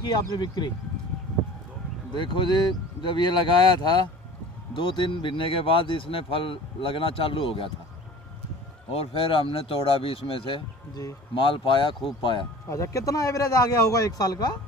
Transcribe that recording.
की आपने बिक्री? देखो जी, जब ये लगाया था 2-3 महीने के बाद इसने फल लगना चालू हो गया था और फिर हमने तोड़ा भी, इसमें से जी माल पाया, खूब पाया। अच्छा, कितना एवरेज आ गया होगा एक साल का?